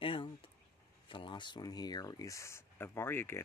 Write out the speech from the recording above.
And the last one here is a variegated.